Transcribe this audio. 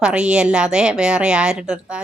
പറയുകയല്ലാതെ വേറെ ആരുടെ അടുത്താ.